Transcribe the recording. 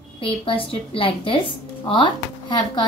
Paper strip like this or have